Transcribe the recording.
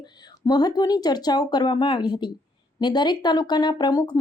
મહત્વની ચર્ચાઓ કરવામાં આવી હતી ને દરેક તાલુકાના પ્રમુખ.